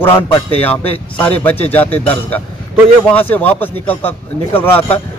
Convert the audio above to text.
कुरान पढ़ते यहाँ पे सारे बच्चे जाते दर्सगाह, तो ये वहाँ से वापस निकल रहा था।